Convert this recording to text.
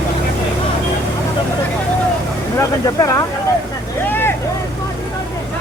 మీరు అతను చెప్పారా?